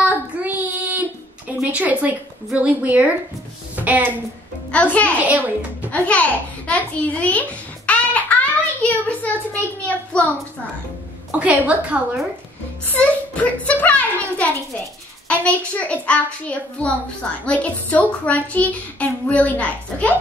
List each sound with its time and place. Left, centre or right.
0.0 s child singing: right
1.6 s a woman's voice: centre
3.7 s a sound: right
4.6 s a child's voice: centre
5.2 s a woman's voice: right
5.9 s a child's voice: centre
6.7 s a sound: centre
10.1 s a child's voice: centre
11.3 s a woman's voice: centre
12.9 s a child's voice: left
15.2 s a child's voice: centre